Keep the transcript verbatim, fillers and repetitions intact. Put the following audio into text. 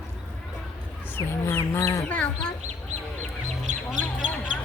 สวยงามมาก